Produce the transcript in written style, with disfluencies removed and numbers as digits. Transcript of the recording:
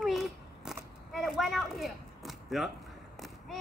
Me, and it went out here. Yeah.